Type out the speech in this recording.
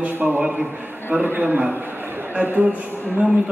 Para a ordem para reclamar. A todos, o meu muito